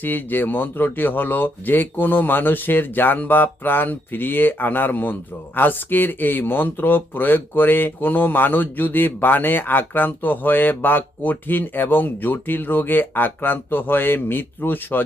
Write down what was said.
যে মন্ত্রটি হলো যে কোনো মানুষের জান বা প্রাণ ফিরিয়ে আনার মন্ত্র। আজকের এই মন্ত্র প্রয়োগ করে কোনো মানুষ যদি বানে আক্রান্ত হয়ে বা কঠিন এবং জটিল রোগে আক্রান্ত হয়ে মৃত্যু।